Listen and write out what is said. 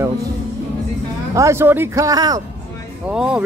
Hi, สวัสดีครับ Oh.